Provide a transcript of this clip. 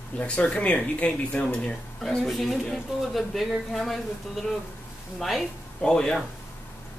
You're like, sir, come here. You can't be filming here. That's what you Have you seen the do. people with the bigger cameras with the little mic? Oh yeah.